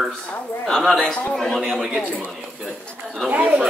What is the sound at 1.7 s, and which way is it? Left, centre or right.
Speech, centre.